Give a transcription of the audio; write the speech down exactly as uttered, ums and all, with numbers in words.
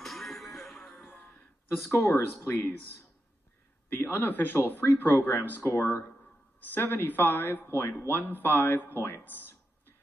The scores, please. The unofficial free program score, seventy-five point one five points.